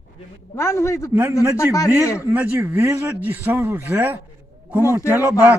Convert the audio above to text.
Lá no Rio do Na divisa de São José com Monteiro Lobato.